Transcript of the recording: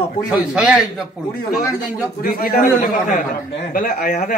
100 ହେଇଯିବ, 20। ତୁମେ କାଣା ଜାଣିଛ? ଇଟା ଗୋଟେ କଥା ହେଲା। ବେଲେ ଇହାଦେ।